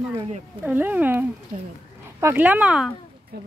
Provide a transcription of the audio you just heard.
Öyle yapıyor. Öyle mi? Evet. Baklama.